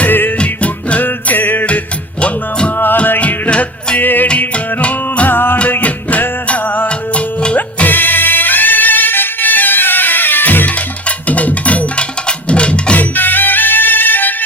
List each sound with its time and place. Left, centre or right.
0.0 s music: left
0.3 s music: left
1.0 s music: left
2.2 s music: left
2.7 s music: left
3.2 s music: left
4.4 s music: left
5.3 s music: left
5.8 s music: left
11.3 s music: left
13.0 s music: left